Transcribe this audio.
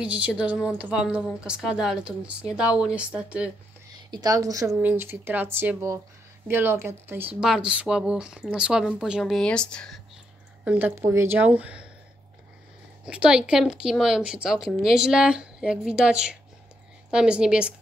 Widzicie, domontowałem nową kaskadę, ale to nic nie dało niestety. I tak muszę wymienić filtrację, bo biologia tutaj jest bardzo słabo, na słabym poziomie jest, bym tak powiedział. Tutaj kępki mają się całkiem nieźle, jak widać. Tam jest niebieska.